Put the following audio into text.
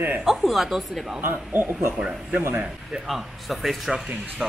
オフはどうすれば？オフはこれ。でもね、で、on、stop face tracking stop。